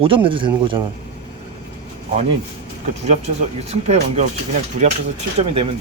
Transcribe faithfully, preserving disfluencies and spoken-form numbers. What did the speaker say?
오 점 내도 되는 거잖아. 아니, 그 둘이 합쳐서 이 승패에 관계없이 그냥 둘이 합쳐서 칠 점이 되면.